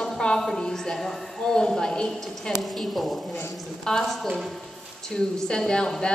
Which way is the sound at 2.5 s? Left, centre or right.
Centre.